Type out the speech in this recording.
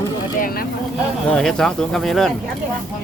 แดงนะ เออเฮ็ดสองถุงก็ไม่เลื่อน